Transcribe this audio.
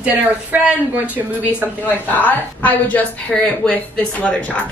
Dinner with friends, going to a movie, something like that, I would just pair it with this leather jacket.